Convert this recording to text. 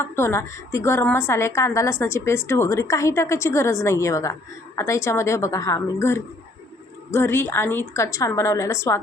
लागतो ना, ती गरम मसाले, कांदा लसणाची पेस्ट वगैरे काही टाकायची गरज नाही आहे बघा. आता याच्यामध्ये बघा, हा मी घरी आणि इतका छान बनवलेला स्वाद.